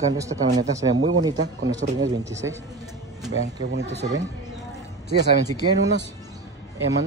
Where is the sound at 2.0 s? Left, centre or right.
Centre.